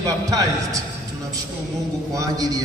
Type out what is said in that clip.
Baptized. Tunamshukuru Mungu kwa ajili.